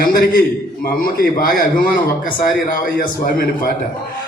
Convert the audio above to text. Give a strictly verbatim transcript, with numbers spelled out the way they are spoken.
అందరికీ మా అమ్మకి బాగా అభిమానం, ఒక్కసారి రావయ్యా స్వామి అని పాట.